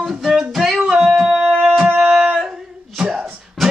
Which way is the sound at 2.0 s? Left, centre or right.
Centre.